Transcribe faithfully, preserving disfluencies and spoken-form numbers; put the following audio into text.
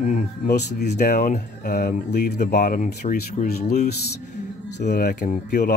Most of these down, um, leave the bottom three screws loose so that I can peel it off.